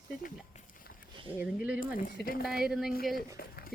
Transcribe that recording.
ശരിയില്ല. ഏതെങ്കിലും ഒരു മനുഷ്യരുണ്ടായിരുന്നെങ്കിൽ.